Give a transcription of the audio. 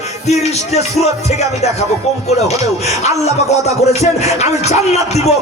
30টা সূরত থেকে আমি দেখাবো, কম করে হলেও আল্লাহ পাক ওয়াদা করেছেন আমি জান্নাত দিব।